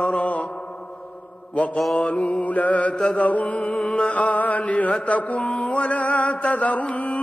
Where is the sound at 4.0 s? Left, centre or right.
Left.